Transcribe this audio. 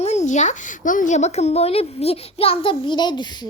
Yanınca bakın böyle bir anda bire düşüyor.